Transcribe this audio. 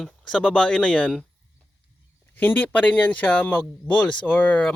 Sa babae na yan, hindi pa rin yan siya mag-balls or